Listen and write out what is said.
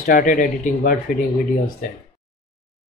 Started editing bird feeding videos then.